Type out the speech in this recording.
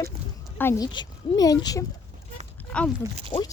а ніч менше. А в.